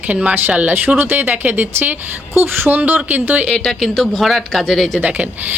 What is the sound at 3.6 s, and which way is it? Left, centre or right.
Speech, centre.